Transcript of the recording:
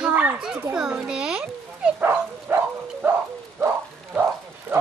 Golden.